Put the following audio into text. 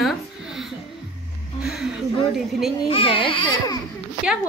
Good evening he है। क्या हुआ?